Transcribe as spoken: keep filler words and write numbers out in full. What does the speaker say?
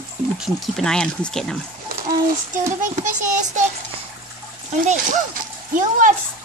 We can keep an eye on who's getting them. And still the big fishes stick. And they, you watch.